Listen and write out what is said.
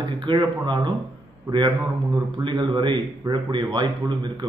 அதுக்கு கீழே போனாலும் ஒரு 200-300 புள்ளிகள் வரை விழக்கூடிய வாய்ப்புகளும் இருக்க.